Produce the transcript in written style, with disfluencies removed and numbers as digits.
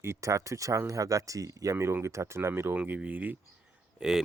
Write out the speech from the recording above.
30 canke hagati ya 30 na 20.